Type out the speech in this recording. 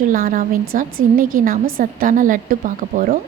லாராவின் சாட்ஸ். இன்றைக்கி நாம் சத்தான லட்டு பார்க்க போகிறோம்.